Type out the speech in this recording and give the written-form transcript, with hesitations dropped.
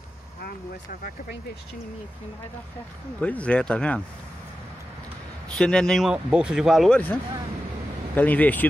Ah, amor, essa vaca vai investir em mim aqui, não vai dar certo não. Pois é, tá vendo? Você não é nenhuma bolsa de valores, né? Pra ela investir.